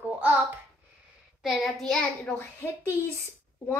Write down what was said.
Go up, then at the end it'll hit these 1,